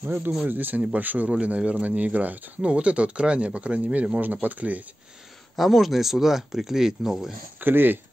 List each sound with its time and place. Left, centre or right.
0.5 s speech: right
2.6 s speech: right
4.2 s speech: right
5.6 s speech: centre
7.6 s speech: right